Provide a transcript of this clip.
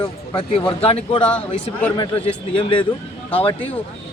ప్రతి వర్గానికి కూడా వైసీపీ గవర్నమెంట్లో చేసింది ఏం లేదు. కాబట్టి.